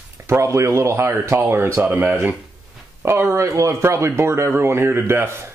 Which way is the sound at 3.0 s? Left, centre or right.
Right.